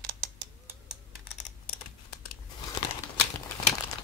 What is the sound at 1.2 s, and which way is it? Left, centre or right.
Crumpling, left.